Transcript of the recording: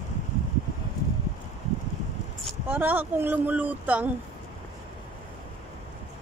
Para akong lumulutang.